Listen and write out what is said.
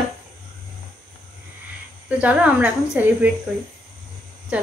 তো চলো আমরা এখন সেলিব্রেট করি। চলো।